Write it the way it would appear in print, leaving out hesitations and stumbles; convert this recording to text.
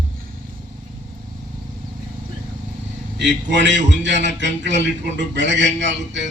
ಈ ಕೋಳಿ ಹುಂಜಾನ ಕಂಕಳಲ್ಲಿ ಇಟ್ಕೊಂಡು ಬೆಳಗ್ಗೆ ಹೆಂಗಾಗುತ್ತೆ?